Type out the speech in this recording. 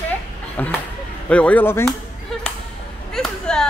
Wait, why are you laughing? This is a